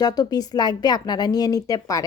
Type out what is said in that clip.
যত পিস লাগবে আপনারা নিয়ে নিতে পারেন।